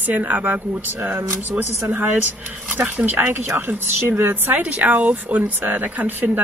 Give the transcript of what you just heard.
Aber gut, so ist es dann halt. Ich dachte nämlich eigentlich auch, dann stehen wir zeitig auf und da kann Finn dann